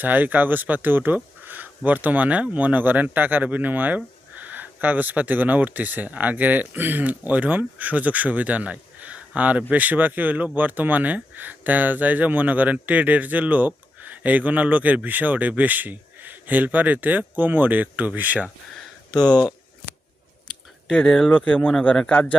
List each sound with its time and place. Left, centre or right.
0.0 s speech: right
21.1 s speech: centre
21.3 s speech: left